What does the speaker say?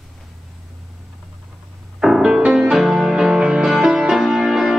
(no speech)